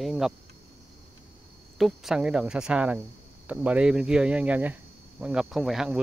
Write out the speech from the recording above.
Ngập túp sang cái đường xa xa đằng tận bờ đê bên kia nhé anh em nhé. Ngập không phải hạng vừa.